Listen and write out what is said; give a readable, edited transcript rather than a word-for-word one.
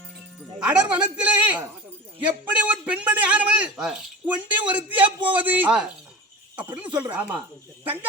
அடர் வனத்திலே எப்படி ஒரு பெண்மணி ஆனவள் ஒண்டி ஒருத்தியா போவது அப்படின்னு சொல்ற. ஆமா. தங்க.